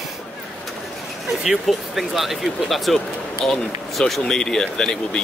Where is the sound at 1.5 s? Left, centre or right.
Centre.